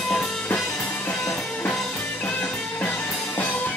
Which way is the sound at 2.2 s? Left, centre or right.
Left.